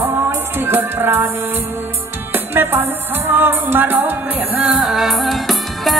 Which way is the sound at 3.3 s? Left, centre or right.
Right.